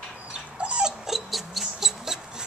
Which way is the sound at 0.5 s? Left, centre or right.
Centre.